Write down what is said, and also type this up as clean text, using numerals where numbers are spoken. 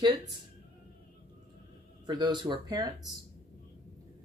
Kids, for those who are parents,